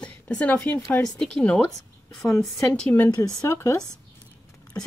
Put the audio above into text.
Das sind auf jeden Fall Sticky Notes von Sentimental Circus.